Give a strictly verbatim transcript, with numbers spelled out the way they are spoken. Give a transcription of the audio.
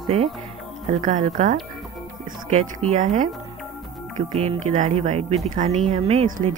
से हल्का हल्का स्केच किया है, क्योंकि इनकी दाढ़ी वाइट भी दिखानी है हमें, इसलिए।